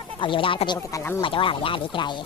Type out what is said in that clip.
अब ये बाजार का देखो कितना लंबा चौड़ा बाजार दिख रहा है।